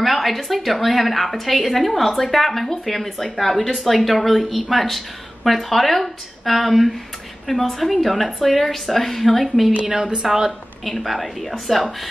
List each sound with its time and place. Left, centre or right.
0.0 s a woman's voice: centre
9.8 s a woman's voice: right
10.9 s a woman's voice: centre